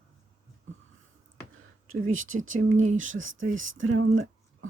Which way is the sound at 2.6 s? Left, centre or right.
Right.